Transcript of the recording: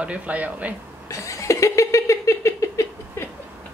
Dia fly out, eh.